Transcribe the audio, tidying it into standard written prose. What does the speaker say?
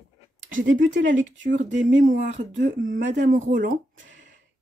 J'ai débuté la lecture des mémoires de Madame Roland,